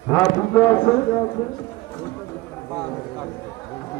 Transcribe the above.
হ্যাঁ, ঠিক আছে।